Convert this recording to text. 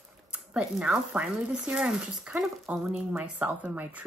But now finally this year, I'm just kind of owning myself and my true